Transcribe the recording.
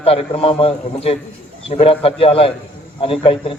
कार्यक्रमा म्हणजे शिबिरासाठी आलाय आणि काहीतरी.